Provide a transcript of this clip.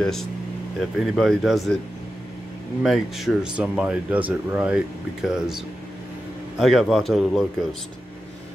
Just if anybody does it, make sure somebody does it right, because I got Vato Locos.